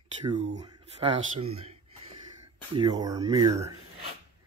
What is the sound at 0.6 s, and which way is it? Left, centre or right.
Speech, centre.